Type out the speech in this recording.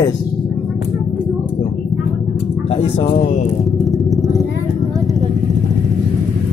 Tuh. Gak iso.